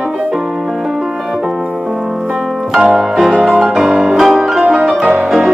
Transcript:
(no speech)